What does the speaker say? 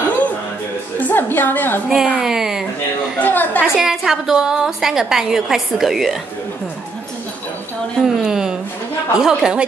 可是很漂亮啊，这么大。它现在差不多3个半月，快4个月。嗯，真的好漂亮。嗯，以后可能会。